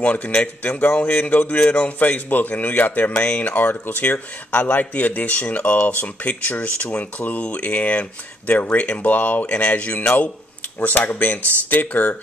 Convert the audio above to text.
Want to connect with them, go ahead and go do that on Facebook. And we got their main articles here. I like the addition of some pictures to include in their written blog. And as you know, Recyclebin sticker